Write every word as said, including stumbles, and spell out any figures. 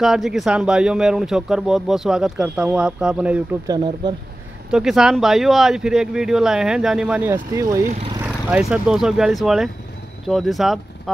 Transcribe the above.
नमस्कार जी किसान भाइयों, मैं अरुण छोकर बहुत बहुत स्वागत करता हूं आपका अपने यूट्यूब चैनल पर। तो किसान भाइयों, आज फिर एक वीडियो लाए हैं जानी मानी हस्ती, वही आयशर दो सौ बयालीस वाले चौधरी साहब।